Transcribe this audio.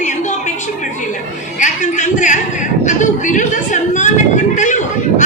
ಎಂದೂ ಅಪೇಕ್ಷೆ ಪಡಲಿಲ್ಲ. ಯಾಕಂತಂದ್ರೆ ಅದು ಬಿರುದ ಸನ್ಮಾನಕ್ಕಿಂತಲೂ.